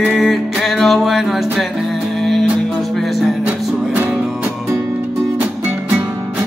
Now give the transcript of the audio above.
Que lo bueno es tener los pies en el suelo.